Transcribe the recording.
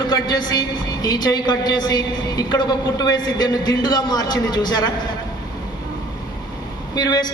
Cut చేసి, ఈ చేయి కట్ చేసి, ఇక్కడ ఒక కుట్టు వేసి దీన్ని దిండుగా మార్చింది చూసారా? మీరు.